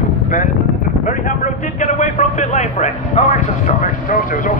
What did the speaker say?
Bend. Murray Hambro did get away from pit lane, Fred. Oh, excellent stuff, excellent stuff. So it's all